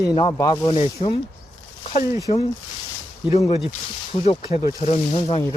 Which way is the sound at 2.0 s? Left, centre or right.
Centre.